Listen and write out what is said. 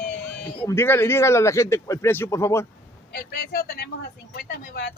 Dígale a la gente el precio, por favor. El precio tenemos a 50, muy barato.